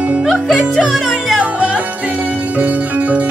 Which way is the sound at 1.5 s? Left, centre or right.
Right.